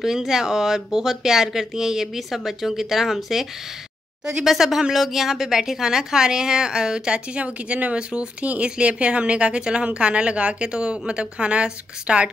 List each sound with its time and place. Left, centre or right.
0.0 s a woman's voice: centre